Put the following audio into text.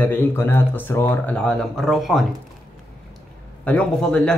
متابعين قناة أسرار العالم الروحاني. اليوم بفضل الله.